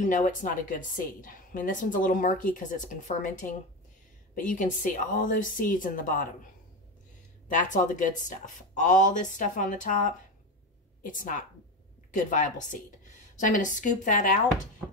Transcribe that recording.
Know it's not a good seed. I mean, this one's a little murky because it's been fermenting, but you can see all those seeds in the bottom. That's all the good stuff. All this stuff on the top, it's not good viable seed. So I'm going to scoop that out.